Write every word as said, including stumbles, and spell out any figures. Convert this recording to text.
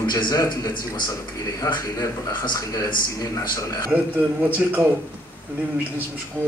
المنجزات التي وصلت إليها خلال بالأخص خلال السنين العشر الأخيرة. هذه الوثيقة اللي المجلس مشكور.